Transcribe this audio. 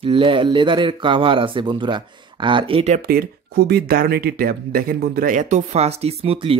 লেদারের কাভার আছে বন্ধুরা। আর এই ট্যাবটির খুবই দারুণ একটি ট্যাব। দেখেন বন্ধুরা, এত ফাস্ট স্মুথলি।